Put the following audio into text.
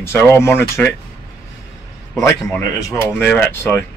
So I'll monitor it. Well, they can monitor it as well on their app, so.